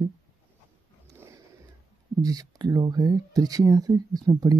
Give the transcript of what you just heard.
जिस लोग है तिरछी यहाँ से, इसमें बड़ी।